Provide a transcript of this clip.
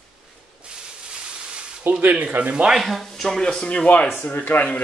Холодильника немає, в чому я сумніваюся в крайньому.